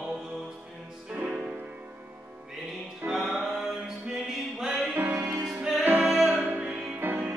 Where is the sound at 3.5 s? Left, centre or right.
Centre.